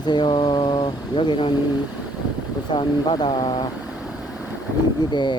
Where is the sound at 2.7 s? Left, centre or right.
Left.